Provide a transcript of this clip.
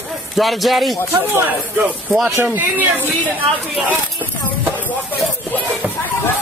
Got it, Daddy? Come on. Watch him. In there bleeding out.